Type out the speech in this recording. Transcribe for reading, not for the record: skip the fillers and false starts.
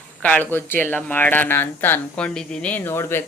ಕಾಳುಗೊಜ್ಜು ಎಲ್ಲ ಮಾಡೋಣ ಅಂತ ಅಂದ್ಕೊಂಡಿದ್ದೀನಿ, ನೋಡಬೇಕು.